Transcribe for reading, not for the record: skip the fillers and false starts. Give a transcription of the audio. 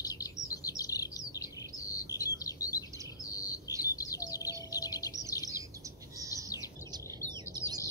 (no speech)